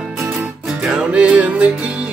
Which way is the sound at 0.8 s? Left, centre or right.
Centre.